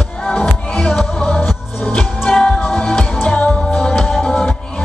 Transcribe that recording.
So get down for that.